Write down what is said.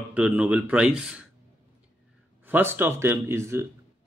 Nobel Prize. First of them is